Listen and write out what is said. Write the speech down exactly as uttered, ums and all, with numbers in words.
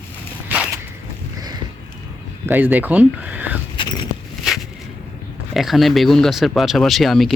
Guys দেখুন, এখানে বেগুন গাছের পাশাপাশি আমি।